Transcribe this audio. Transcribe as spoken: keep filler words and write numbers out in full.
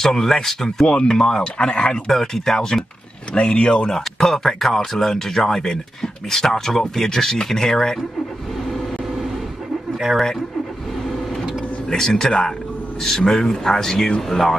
On less than one mile, and it had thirty thousand. Lady owner, perfect car to learn to drive in. Let me start her up for you just so you can hear it. Hear it. Listen to that. Smooth as you like.